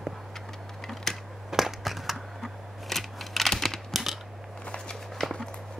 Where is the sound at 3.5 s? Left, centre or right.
Centre.